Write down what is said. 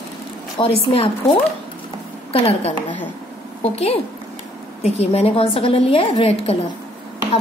और इसमें आपको कलर करना है। ओके, देखिए मैंने कौन सा कलर लिया है, रेड कलर। अब।